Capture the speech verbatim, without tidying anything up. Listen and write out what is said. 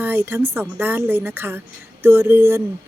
ทั้งสองด้านเลยนะคะ ตัวเรือน